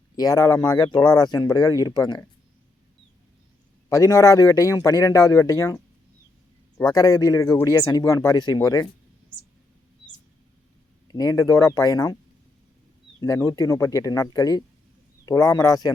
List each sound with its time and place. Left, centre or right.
0.2 s speech: centre
3.8 s speech: centre
11.1 s speech: centre
13.1 s speech: centre